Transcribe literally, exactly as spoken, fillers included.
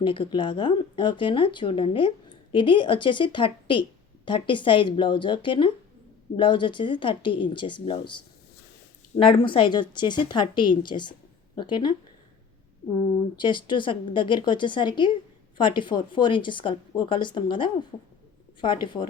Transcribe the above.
Neck లాగా, ఓకేనా? చూడండి, ఇది వచ్చేసి thirty thirty size blouse, ఓకేనా? బ్లౌజ్ వచ్చేసి thirty inches blouse, నడుము సైజ్ వచ్చేసి థర్టీ ఇంచెస్, ఓకేనా? చెస్ట్ దగ్గరికి వచ్చేసరికి forty four, four inches కలుపు కలుస్తాం కదా, ఫార్టీ ఫోర్.